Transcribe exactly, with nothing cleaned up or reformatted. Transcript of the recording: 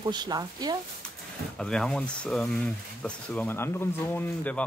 Wo schlaft ihr? Also wir haben uns, ähm, das ist über meinen anderen Sohn, der war